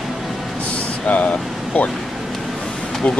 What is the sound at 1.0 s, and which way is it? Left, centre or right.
Vehicle, left.